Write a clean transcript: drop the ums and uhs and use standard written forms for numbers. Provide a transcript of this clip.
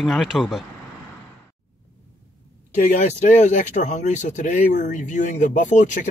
Manitoba. Okay guys, today I was extra hungry, so today we're reviewing the Buffalo Chicken.